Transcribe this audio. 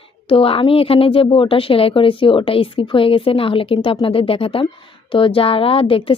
তো আমি এখানে যে বোটা সেলাই করেছি ওটা স্কিপ হয়ে গেছে, না হলে কিন্তু আপনাদের দেখাতাম। তো যারা দেখতে